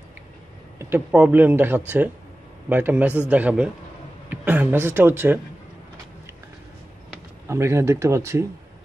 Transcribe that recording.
একটা প্রবলেম দেখাচ্ছে বা একটা মেসেজ দেখাবে। মেসেজটা হচ্ছে, আমরা এখানে দেখতে পাচ্ছি।